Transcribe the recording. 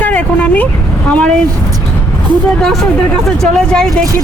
এখন আমি আমার এই ক্ষুদে দর্শকদের কাছে চলে যাই, দেখি।